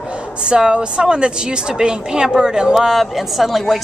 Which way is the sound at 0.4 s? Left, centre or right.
Right.